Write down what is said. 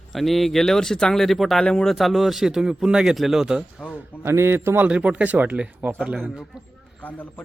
आणि गेल्या वर्षी चांगले रिपोर्ट आल्यामुळे चालू वर्षी तुम्ही पुन्हा घेतलेलं होतं. हो. आणि तुम्हाला रिपोर्ट कसे वाटले वापरल्यानंतर? कांद्याला.